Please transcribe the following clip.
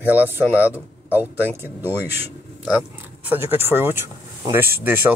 relacionado ao tanque 2, tá? Essa dica te foi útil, não deixe de deixar o